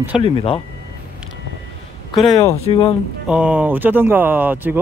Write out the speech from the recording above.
틀립니다. 그래요. 지금 어쩌든가 지금.